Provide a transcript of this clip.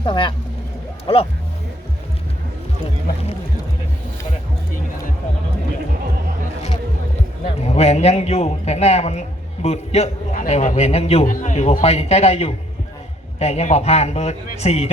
เท่าไหร่อะ เอาเหรอ แหวนยังอยู่ แต่หน้ามันบูดเยอะ แต่ว่าแหวนยังอยู่ ถือว่าไฟยังใจ๊ได้อยู่ แต่ยังบ่ผ่านเบอร์ 4